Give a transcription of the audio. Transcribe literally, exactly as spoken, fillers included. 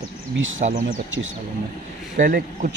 बीस सालों में, पच्चीस सालों में। पहले कुछ।